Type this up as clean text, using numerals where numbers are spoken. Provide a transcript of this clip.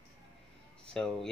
So